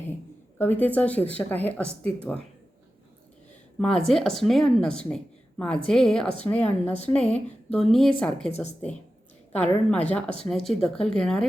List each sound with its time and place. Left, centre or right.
0.6 s a woman's voice: centre
3.8 s speech: centre
7.2 s speech: left
7.7 s speech: centre
8.4 s speech: left
9.5 s speech: centre